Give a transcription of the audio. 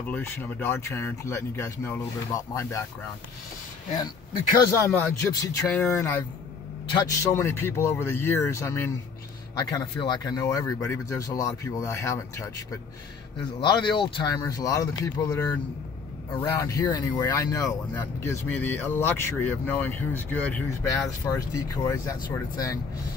Evolution of a dog trainer, letting you guys know a little bit about my background. And because I'm a Gypsy trainer and I've touched so many people over the years, I mean, I kind of feel like I know everybody, but there's a lot of people that I haven't touched. But there's a lot of the old timers, a lot of the people that are around here anyway, I know, and that gives me the luxury of knowing who's good, who's bad as far as decoys, that sort of thing.